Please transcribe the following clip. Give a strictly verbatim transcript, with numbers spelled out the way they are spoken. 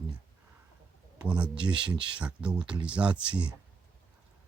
Ponad dziesięć tak do utylizacji.